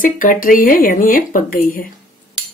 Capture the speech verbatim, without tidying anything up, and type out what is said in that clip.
से कट रही है, यानी ये पक गई है।